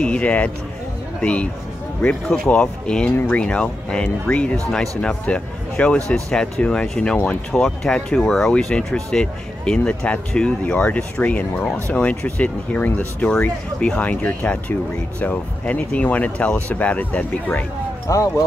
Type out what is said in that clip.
At the Rib Cookoff in Reno, and Reed is nice enough to show us his tattoo. As you know, on Talk Tattoo, we're always interested in the tattoo, the artistry, and we're also interested in hearing the story behind your tattoo, Reed. So anything you want to tell us about it, that'd be great. Well,